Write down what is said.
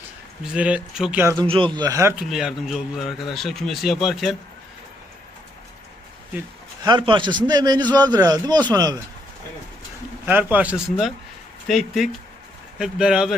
Bizlere çok yardımcı oldular. Her türlü yardımcı oldular arkadaşlar. Kümesi yaparken her parçasında emeğiniz vardır herhalde, değil mi Osman abi? Aynen. Her parçasında tek tek hep beraber.